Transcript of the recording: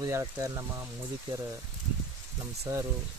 ಬೂದಿಹಾಳಕ್ಕೆ ನಮ್ಮ ಮುದುಕಿಯರು, ನಮ್ಮ ಸರು.